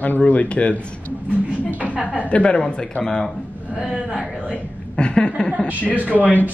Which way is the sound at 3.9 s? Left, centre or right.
Centre.